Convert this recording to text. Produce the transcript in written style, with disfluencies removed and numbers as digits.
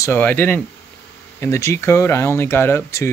So I didn't, in the Gcode, I only got up to